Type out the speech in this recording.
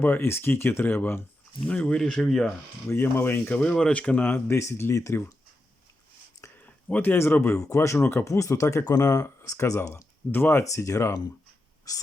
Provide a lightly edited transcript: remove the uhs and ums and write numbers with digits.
І скільки треба. Ну і вирішив я. Є маленька виварочка на 10 літрів. От я й зробив квашену капусту, так як вона сказала. 20 грам.